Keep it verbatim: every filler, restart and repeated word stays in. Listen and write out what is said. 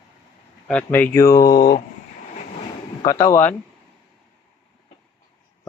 At medyo katawan.